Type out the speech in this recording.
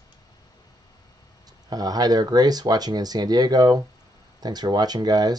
Hi there, Grace, watching in San Diego. Thanks for watching, guys.